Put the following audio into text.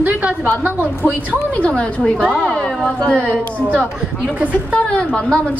분들까지 만난 건 거의 처음이잖아요, 저희가. 네, 맞아요. 네, 진짜 이렇게 색다른 만남은.